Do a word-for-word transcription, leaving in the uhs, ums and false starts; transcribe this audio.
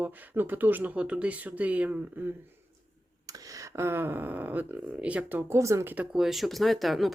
ну, потужного туди-сюди, м, е, як то, ковзанки такої, щоб, знаєте, ну,